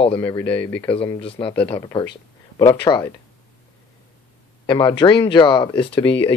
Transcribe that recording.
Them every day because I'm just not that type of person. But I've tried. And my dream job is to be a